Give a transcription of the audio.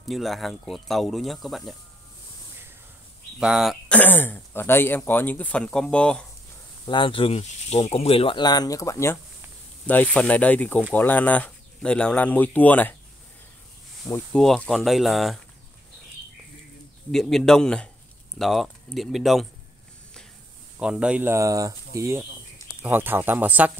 Như là hàng của tàu đâu nhé các bạn nhé. Và ở đây em có những cái phần combo lan rừng gồm có 10 loại lan nhé các bạn nhé. Đây phần này đây thì gồm có lan, đây là lan môi tua này, môi tua, còn đây là điện biên đông này, đó, điện biên đông. Còn đây là cái hoàng thảo tam bảo sắc.